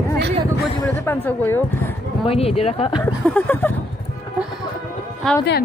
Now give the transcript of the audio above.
सेलिकाको गोजीबाट चाहिँ 500 गयो। बहिनी हेरिराख। अब त्यहाँ।